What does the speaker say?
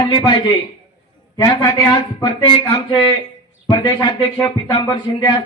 आणली पाहिजे. त्यासाठी आज प्रत्येक आमचे प्रदेशाध्यक्ष पितांबर शिंदे.